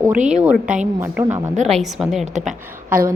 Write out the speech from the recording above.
ஒரே ஒரு டைம் மட்டும் நான் வந்து ரைஸ் வந்து எடுத்துப்பேன். அது வந்து.